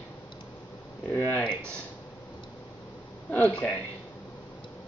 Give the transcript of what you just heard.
Right. Okay.